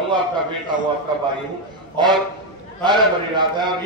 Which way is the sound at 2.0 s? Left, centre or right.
Centre.